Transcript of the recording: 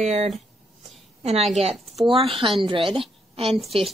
And I get 450.